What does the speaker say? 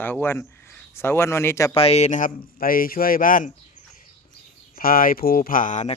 าวอ้วน สาวอ้วนวันนี้จะไปนะครับ ไปช่วยบ้าน พายภูผานะ